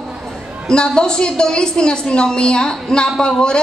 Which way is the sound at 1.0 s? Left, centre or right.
Centre.